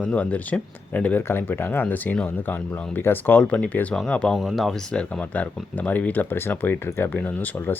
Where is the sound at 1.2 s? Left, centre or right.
Left; by 4.4 s centre.